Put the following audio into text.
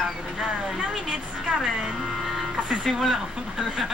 Ako na guys. Ilang minutes, Karen? Kasi simula ko pala.